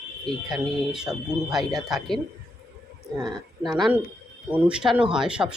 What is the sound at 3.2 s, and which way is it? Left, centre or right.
Speech, centre.